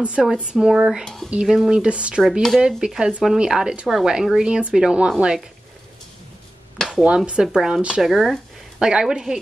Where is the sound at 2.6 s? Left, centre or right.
Right.